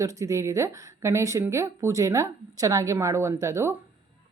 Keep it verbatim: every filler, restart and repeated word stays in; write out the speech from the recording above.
ಚತುರ್ಥಿದೇನಿದೆ, ಗಣೇಶನಿಗೆ ಪೂಜೆನ ಚೆನ್ನಾಗಿ ಮಾಡುವಂಥದ್ದು.